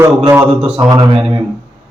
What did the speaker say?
ఉగ్రవాదులతో సమానమే అని మేము.